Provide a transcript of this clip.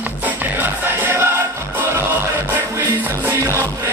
Si te vas a llevar por colores, prejuicios y nombres.